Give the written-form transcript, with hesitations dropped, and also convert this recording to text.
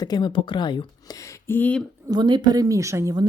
такими по краю. І вони перемішані. Вони